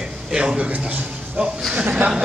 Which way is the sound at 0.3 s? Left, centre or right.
Right.